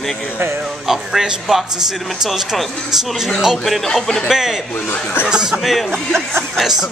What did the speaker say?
Nigga. A fresh box of Cinnamon Toast Crunch. As soon as you open it and open the bag, that smell. That